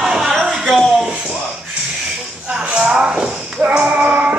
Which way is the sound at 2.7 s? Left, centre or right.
Centre.